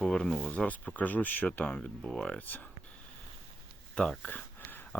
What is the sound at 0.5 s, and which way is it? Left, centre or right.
Speech, left.